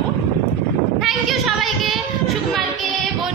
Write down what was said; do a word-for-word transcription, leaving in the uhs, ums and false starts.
Thank you সবাইকে, সুকুমারকে, বোন।